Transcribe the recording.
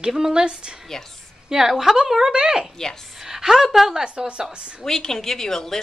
Give them a list? Yes. Yeah, well, how about Morro Bay? Yes. How about Los Osos? We can give you a list.